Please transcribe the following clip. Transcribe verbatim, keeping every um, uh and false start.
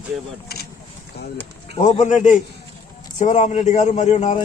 ఓబుల్ రెడ్డి శివరామరెడ్డి గారు మరియు నారాయణ.